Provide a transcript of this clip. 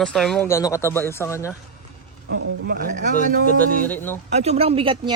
Star mo, gaano kataba yun sa kanya? Oo. Ang ano, Dadaliri, no? Sobrang bigat niya.